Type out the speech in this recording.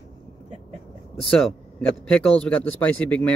So, we got the pickles, we got the spicy Big Mayor.